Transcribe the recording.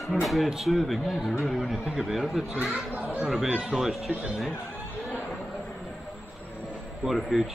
Not a bad serving either, really, when you think about it. That's not a bad sized chicken there. Quite a few.